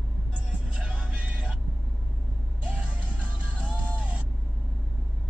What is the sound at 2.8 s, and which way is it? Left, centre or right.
Music, right.